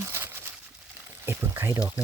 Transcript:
เห็ดเผิ้งไข่ดอกหนึ่ง